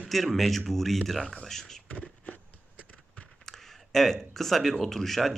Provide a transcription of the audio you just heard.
Mecburidir arkadaşlar. Evet, kısa bir oturuşa.